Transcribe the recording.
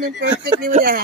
Perfect ni mo diha.